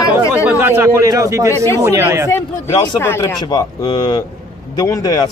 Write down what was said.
Au fost băgați acolo, erau diversiunea aia. Vreau să vă întreb ceva. De unde ați